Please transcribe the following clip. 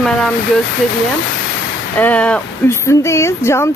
Kameram göstereyim. Üstündeyiz. Cam.